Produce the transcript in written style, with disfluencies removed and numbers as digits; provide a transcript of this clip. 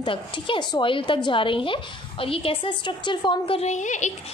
तक, ठीक है, सॉइल तक जा रही हैं। और ये कैसा स्ट्रक्चर फॉर्म कर रही हैं, एक।